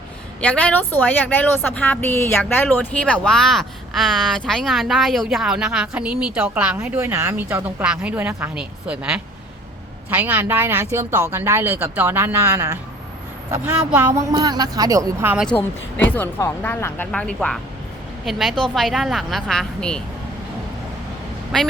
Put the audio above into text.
อยากได้รถสวย อยากได้รถสภาพดี อยากได้รถที่แบบว่าใช้งานได้ยาวๆนะคะคันนี้มีจอกลางให้ด้วยนะ มีจอตรงกลางให้ด้วยนะคะนี่สวยไหม ใช้งานได้นะ เชื่อมต่อกันได้เลยกับจอด้านหน้านะ สภาพว้าวมากๆนะคะ เดี๋ยวอิวพามาชมในส่วนของด้านหลังกันบ้างดีกว่า เห็นไหมตัวไฟด้านหลังนะคะ นี่ ไม่